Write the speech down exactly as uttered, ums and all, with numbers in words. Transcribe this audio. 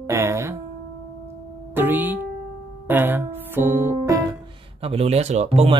and three and four and နော်ဘယ်လိုလဲဆိုတော့ပုံမှန်။